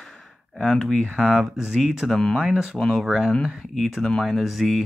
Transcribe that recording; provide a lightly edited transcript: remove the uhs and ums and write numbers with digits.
And we have z to the minus 1 over n, e to the minus z.